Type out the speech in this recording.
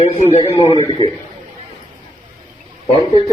జగన్మోహన్ రెడ్డికి పంపించి.